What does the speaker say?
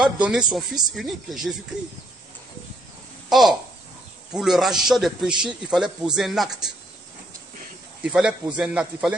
A donné son Fils unique, Jésus-Christ. Or, pour le rachat des péchés, il fallait poser un acte. Il fallait poser un acte. Il fallait